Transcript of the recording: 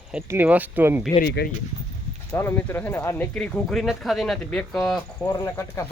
એટલી વસ્તુ અમે ભેરી કરીએ. ચાલો મિત્રો, છે ને આ નીકળી ઘૂઘરી નથી ખાતી નથી, બે ખોરના કટકા.